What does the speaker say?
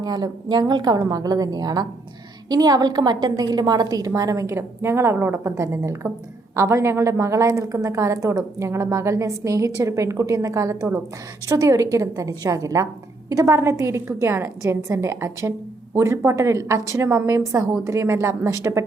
പറഞ്ഞാലും ഞങ്ങൾക്ക് അവൾ മകള് തന്നെയാണ്. ഇനി അവൾക്ക് മറ്റെന്തെങ്കിലുമാണ് തീരുമാനമെങ്കിലും ഞങ്ങൾ അവളോടൊപ്പം തന്നെ നിൽക്കും. അവൾ ഞങ്ങളുടെ മകളായി നിൽക്കുന്ന കാലത്തോടും ഞങ്ങളുടെ മകളിനെ സ്നേഹിച്ചൊരു പെൺകുട്ടി എന്ന കാലത്തോളം ശ്രുതി ഒരിക്കലും തനിച്ചാകില്ല. ഇത് പറഞ്ഞ് തീരിക്കുകയാണ് ജെൻസന്റെ അച്ഛൻ. ഉരുൾപൊട്ടലിൽ അച്ഛനും അമ്മയും സഹോദരിയുമെല്ലാം നഷ്ടപ്പെട്ട.